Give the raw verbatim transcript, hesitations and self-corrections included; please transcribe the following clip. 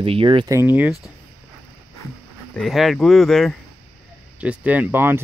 The urethane used. They had glue there, just didn't bond.